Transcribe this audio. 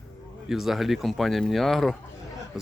І взагалі компанія Мініагро.